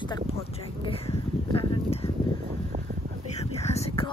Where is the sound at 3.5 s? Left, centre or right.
Centre.